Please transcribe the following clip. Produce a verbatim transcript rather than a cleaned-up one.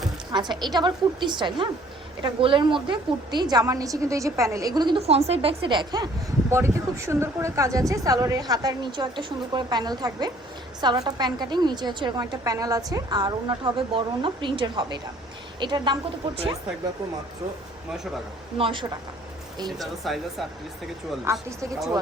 আচ্ছা, এটা আবার কুর্তি স্টাইল। হ্যাঁ, এটা গোলের মধ্যে কুর্তি, জামার নিচে কিন্তু এই যে প্যানেল, এগুলো কিন্তু front side back side এক। হ্যাঁ, বডিতে খুব সুন্দর করে কাজ আছে। সালোয়ারের হাতার নিচেও একটা সুন্দর করে প্যানেল থাকবে। সালোয়ারটা প্যান কাটিং, নিচে হচ্ছে এরকম একটা প্যানেল আছে। আর ওড়নাটা হবে বড় ওড়না, প্রিন্টের হবে এটা। এটার দাম কত পড়ছে? প্রাইস থাকবে আপু মাত্র নয়শো টাকা। নয়শো টাকা। এই এটারও সাইজ আছে আটত্রিশ থেকে চুয়াল্লিশ। আটত্রিশ থেকে চুয়াল্লিশ।